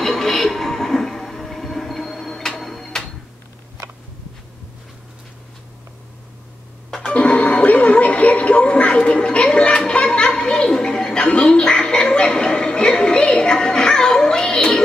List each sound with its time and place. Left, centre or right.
0.0 s television: centre
7.1 s television: left